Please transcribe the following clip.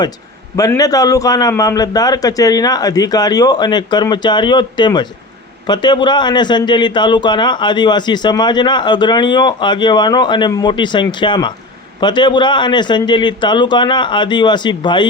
બંને તાલુકાના મામલતદાર કચેરીના અધિકારીઓ અને કર્મચારીઓ તેમજ ફતેપુરા અને સંજેલી તાલુકાના આદિવાસી સમાજના અગ્રણીઓ, આગેવાનો અને મોટી સંખ્યામાં ફતેપુરા અને સંજેલી તાલુકાના આદિવાસી ભાઈ.